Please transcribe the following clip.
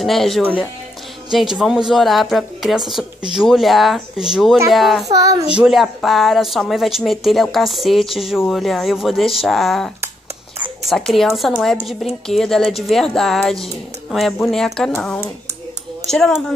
Né, Júlia? Gente, vamos orar pra criança. Júlia, Júlia. Tá com fome. Júlia, para. Sua mãe vai te meter o cacete, Júlia. Eu vou deixar. Essa criança não é de brinquedo, ela é de verdade. Não é boneca, não. Tira a mão pra